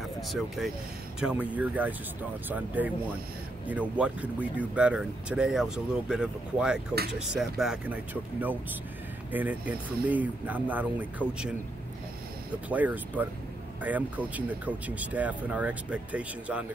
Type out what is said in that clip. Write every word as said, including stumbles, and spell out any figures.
And say, okay, tell me your guys' thoughts on day one. You know, what could we do better? And today I was a little bit of a quiet coach. I sat back and I took notes. And it, and for me, I'm not only coaching the players, but I am coaching the coaching staff and our expectations on the